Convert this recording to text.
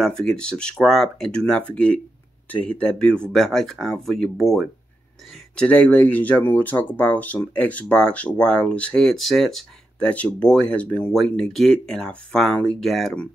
Not forget to subscribe and do not forget to hit that beautiful bell icon for your boy. Today, ladies and gentlemen, we'll talk about some Xbox wireless headsets that your boy has been waiting to get, and I finally got them.